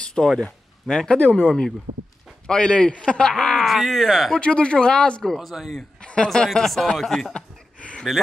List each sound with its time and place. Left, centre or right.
0.0 s a sound: centre
0.3 s speech: centre
1.1 s a man's voice: left
3.3 s a sound: centre
3.6 s speech: centre
4.3 s a man's voice: left
5.4 s speech: centre
6.2 s speech: centre
7.3 s a sound: left